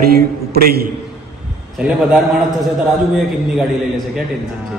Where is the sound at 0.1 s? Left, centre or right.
Right.